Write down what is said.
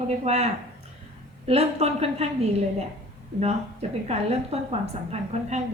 เรียกว่า เริ่มต้นค่อนข้างดีเลยแหละเนาะจะเป็นการเริ่มต้นความสัมพันธ์ค่อนข้าง